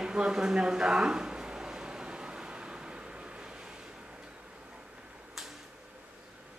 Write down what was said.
Votul meu da.